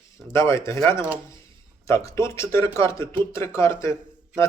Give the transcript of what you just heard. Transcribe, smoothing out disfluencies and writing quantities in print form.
Давайте глянемо. Так, тут 4 карти, тут 3 карти. На